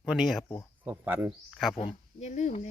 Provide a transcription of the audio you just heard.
วันนี้ครับปู่ ก็ฝัน ครับผม อย่าลืม